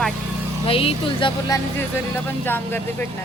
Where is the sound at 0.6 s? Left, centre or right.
Left.